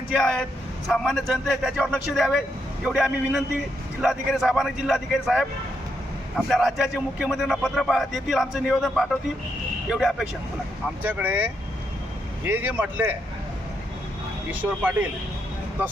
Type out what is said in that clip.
जे आहेत, सामान्य जनते आहे, त्याच्यावर लक्ष द्यावे एवढी आम्ही विनंती जिल्हाधिकारी साहेबांना. जिल्हाधिकारी साहेब आपल्या राज्याचे मुख्यमंत्र्यांना पत्र देतील, आमचं निवेदन पाठवतील एवढी अपेक्षा. बोला. आमच्याकडे हे जे म्हटले ईश्वर पाटील.